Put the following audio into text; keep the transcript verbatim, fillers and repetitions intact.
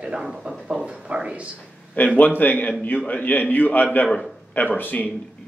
On bo- both parties. And one thing, and you, uh, yeah, and you, I've never, ever seen.